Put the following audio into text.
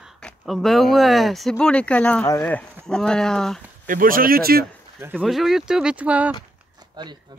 Oh bah ouais, c'est bon les câlins. Allez. Voilà. Et bonjour YouTube. Et bonjour YouTube, et toi? Allez.